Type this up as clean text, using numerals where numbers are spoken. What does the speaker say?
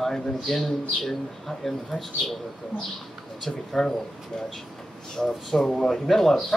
And then again in high school at the Tiffany Carnival match. So he met a lot of